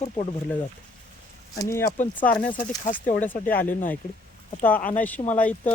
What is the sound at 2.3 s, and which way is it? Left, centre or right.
Speech, centre.